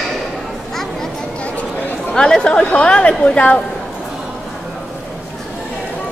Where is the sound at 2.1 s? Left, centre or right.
Centre.